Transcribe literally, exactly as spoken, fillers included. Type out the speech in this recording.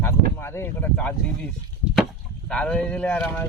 ঠাকুর মারে একটা চার দিয়ে দিস, চার হয়ে গেলে আর আমার।